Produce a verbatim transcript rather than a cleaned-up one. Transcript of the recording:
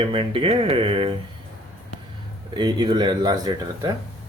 ಪೇಮೆಂಟ್ಗೆ ಇದು last date ಇರುತ್ತೆ.